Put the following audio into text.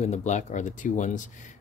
And the black are the two ones.